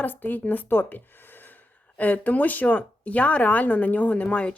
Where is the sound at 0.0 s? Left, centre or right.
Left.